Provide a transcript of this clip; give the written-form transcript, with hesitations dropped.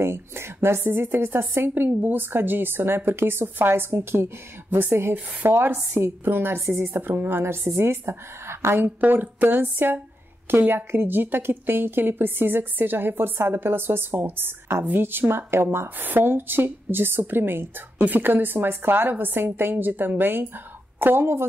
O narcisista, ele está sempre em busca disso, né? Porque isso faz com que você reforce para um narcisista, para uma narcisista, a importância que ele acredita que tem e que ele precisa que seja reforçada pelas suas fontes. A vítima é uma fonte de suprimento. E ficando isso mais claro, você entende também como